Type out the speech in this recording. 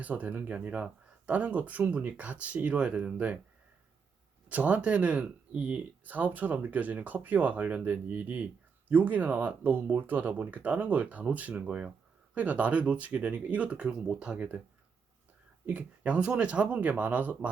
해서 되는 게 아니라 다른 것도 충분히 같이 이뤄야 되는데 저한테는 이 사업처럼 느껴지는 커피와 관련된 일이 여기는 너무 몰두하다 보니까 다른 걸 다 놓치는 거예요. 그러니까 나를 놓치게 되니까 이것도 결국 못하게 돼. 이게 양손에 잡은 게 많아서.